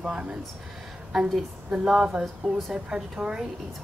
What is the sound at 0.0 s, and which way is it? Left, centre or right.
Speech, centre.